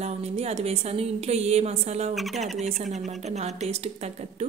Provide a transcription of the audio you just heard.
ఉన్నింది, అది వేసాను. ఇంట్లో ఏ మసాలా ఉంటే అది వేసాను అనమాట, నా టేస్ట్కి తగ్గట్టు.